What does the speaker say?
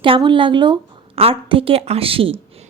কেমন লাগলো? 8 থেকে 80।